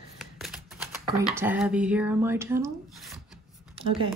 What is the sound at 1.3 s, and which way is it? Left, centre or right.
Speech, centre.